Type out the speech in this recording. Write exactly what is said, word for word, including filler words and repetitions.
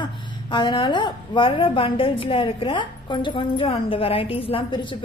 அதனால் வர்ற பண்டில்ஸில் இருக்கிற கொஞ்சம் கொஞ்சம் அந்த வெரைட்டிஸ்லாம் பிரித்து.